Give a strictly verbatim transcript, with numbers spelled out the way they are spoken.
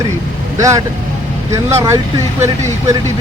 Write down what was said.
That त्यांना right to equality equality.